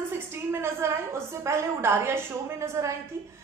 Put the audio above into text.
16 में नजर आई, उससे पहले उडारिया शो में नजर आई थी।